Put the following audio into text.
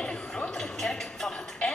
Grotere kerk van het